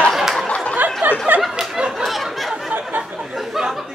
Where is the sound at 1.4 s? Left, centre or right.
Centre.